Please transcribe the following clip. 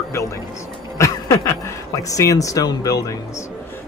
Buildings. Like sandstone buildings.